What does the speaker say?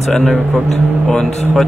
Zu Ende geguckt und heute.